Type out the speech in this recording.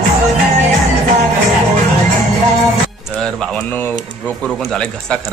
तर भावांनो, रोखून रोखून झालाय घसा खराब.